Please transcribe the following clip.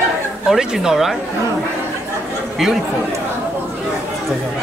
Original, right? Beautiful.